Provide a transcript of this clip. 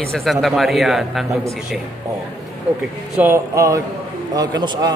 Sa Santa Maria, Tangub City. Oh. Okay. So, kanus.